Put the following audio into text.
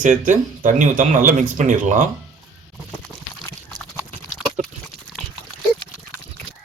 சேர்த்து தண்ணி ஊற்றாமல் நல்லா மிக்ஸ் பண்ணிடலாம்.